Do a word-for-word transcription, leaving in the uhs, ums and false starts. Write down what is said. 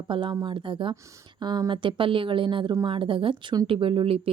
ಪಲಾವ್ ಮಾಡಿದಾಗ ಮತ್ತು ಪಲ್ಯಗಳೇನಾದರೂ ಮಾಡಿದಾಗ ಶುಂಠಿ ಬೆಳ್ಳುಳ್ಳಿ.